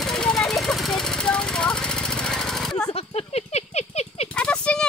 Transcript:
Il y en a les sauter dedans, moi. Attention, il y